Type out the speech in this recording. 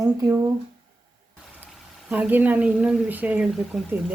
Thank you. ಹಾಗೆ ನಾನು ಇನ್ನೊಂದು ವಿಷಯ ಹೇಳಬೇಕು ಅಂತ ಇದ್ದೆ.